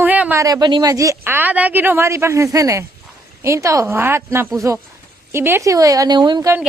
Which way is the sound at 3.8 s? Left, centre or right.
Right.